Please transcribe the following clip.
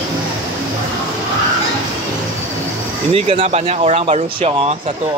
Ini kena banyak orang baru syok oh. Satu.